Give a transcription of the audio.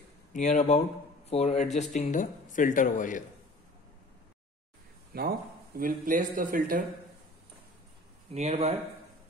near about for adjusting the filter over here. Now we will place the filter nearby.